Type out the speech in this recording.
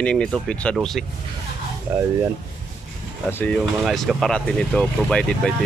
Nito pizza 12. Ayan. Kasi yung mga eskaparate nito provided by